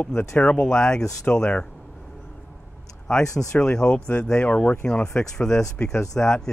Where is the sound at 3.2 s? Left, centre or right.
Left.